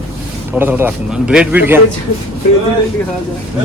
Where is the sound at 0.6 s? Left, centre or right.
Centre.